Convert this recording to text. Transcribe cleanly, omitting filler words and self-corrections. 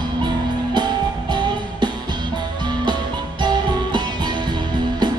(no speech)